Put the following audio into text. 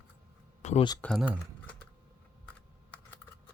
프로스카는.